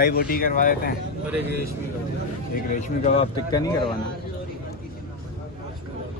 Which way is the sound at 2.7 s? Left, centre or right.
Centre.